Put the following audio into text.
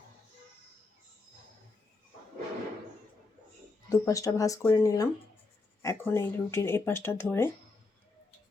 দুপাশটা ভাঁজ করে নিলাম। এখন এই রুটির এ পাশটা ধরে।